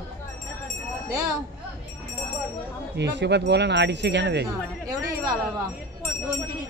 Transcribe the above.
देव. हिशोबात बोला ना, 250 घ्या ना त्याची. एवढी बाबा बा 2 किलो.